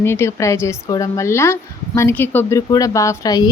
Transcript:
నీట్గా ఫ్రై చేసుకోవడం వల్ల మనకి కొబ్బరి కూడా బాగా ఫ్రై.